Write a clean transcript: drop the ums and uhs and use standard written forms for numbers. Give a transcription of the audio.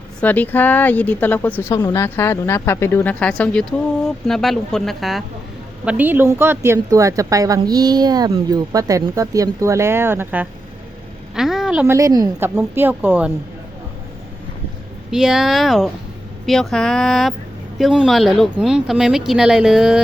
สวัสดีค่ะ ยินดีต้อนรับเข้าสู่ช่องหนูนาค่ะหนูนาพาไปดูนะคะ ช่อง YouTube นะบ้านลุงพลนะคะ วันนี้ลุงก็เตรียมตัวจะไปวังเยี่ยมอยู่ป้าแตนก็เตรียมตัวแล้วนะคะ เรามาเล่นกับนมเปรี้ยวก่อน เปรี้ยว เปรี้ยวครับ เปรี้ยวง่วงนอนเหรอลูกทำไมไม่กินอะไรเล